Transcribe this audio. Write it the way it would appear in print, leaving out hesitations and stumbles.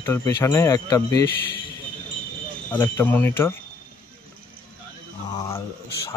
তার পেছনে একটা বেস আর একটা মনিটর, আর।